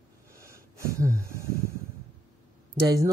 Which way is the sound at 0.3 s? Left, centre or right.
Centre.